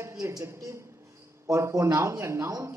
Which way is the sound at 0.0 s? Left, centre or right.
Right.